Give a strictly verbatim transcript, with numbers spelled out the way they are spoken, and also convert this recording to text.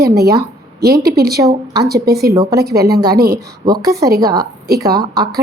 అన్నయ్య, ఏంటి పిలిచావు అని చెప్పేసి లోపలికి వెళ్ళంగానే ఒక్కసారిగా ఇక అక్కడ.